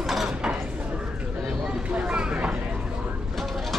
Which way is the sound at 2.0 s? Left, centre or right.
Right.